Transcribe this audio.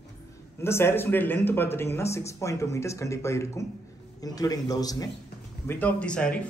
இந்த சாரீஸுடைய லென்த் பார்த்துட்டிங்கன்னா 6.2 மீட்டர்ஸ் கண்டிப்பாக இருக்கும், including ப்ளவுஸுங்க. Width of the saree.